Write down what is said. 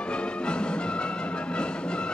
(no speech)